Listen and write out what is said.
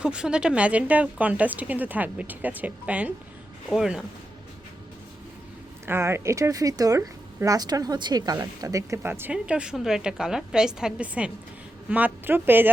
খুব সুন্দর একটা ম্যাজেন্টা কন্ট্রাস্টে কিন্তু থাকবে, ঠিক আছে? প্যান্ট, ওড়না। আর এটার ভিতর লাস্ট ওয়ান হচ্ছে এই কালারটা দেখতে পাচ্ছেন, এটাও সুন্দর একটা কালার। প্রাইস থাকবে সেম, মাত্র পেয়ে।